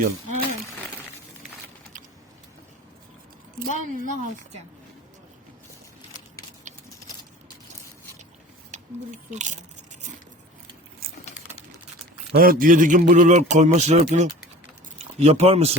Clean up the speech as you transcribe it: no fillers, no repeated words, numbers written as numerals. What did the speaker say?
Evet. Ben buna hastayım. Burası. Hayat, yediğin buralar koyma şerefini yapar mısın?